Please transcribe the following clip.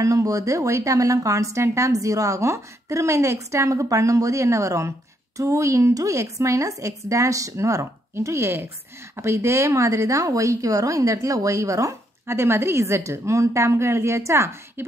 பண்ணும்போது Y dam எல்லாம் constant term zero ஆகும். திரும்ப இந்த எக்ஸ் டேமுக்கு பண்ணும்போது என்ன வரும்? Two into x minus x டேஷ்னு வரும், இன்டூ ஏஎக்ஸ். அப்போ இதே மாதிரி தான் ஒய்க்கு வரும். இந்த இடத்துல ஒய் வரும். அதே மாதிரி இசட்டு மூணு டேமுக்கு எழுதியாச்சா? இப்போ.